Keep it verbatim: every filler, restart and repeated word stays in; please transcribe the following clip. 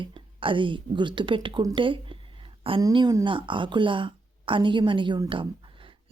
అది గుర్తుపెట్టుకుంటే అన్నీ ఉన్న ఆకులా అణిగి మణిగి ఉంటాం.